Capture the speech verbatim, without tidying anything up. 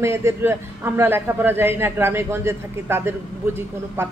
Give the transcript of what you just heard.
মেয়েদের আমরা লেখাপড়া জানি না, গ্রামে গঞ্জে থাকি, তাদের বুঝি কোনো।